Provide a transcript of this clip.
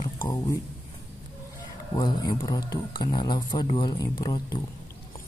Qawi wal ibratu kana lafad wal ibratu.